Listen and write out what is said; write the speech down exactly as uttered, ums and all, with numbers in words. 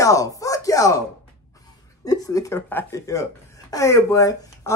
Y'all. Fuck y'all. This nigga right here. Hey, boy.